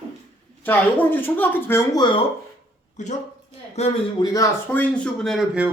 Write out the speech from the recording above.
자, 요건 이제 초등학교 때 배운 거예요. 그죠? 네. 그러면 우리가 소인수 분해를 배울.